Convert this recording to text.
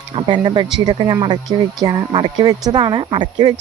അപ്പോൾ എന്റെ ബെഡ്ഷീറ്റൊക്കെ ഞാൻ മടക്കി വെക്കുകയാണ്. മടക്കി വെച്ചതാണ്, മടക്കി വെച്ച്.